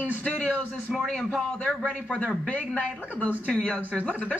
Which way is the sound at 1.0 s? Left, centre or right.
Centre.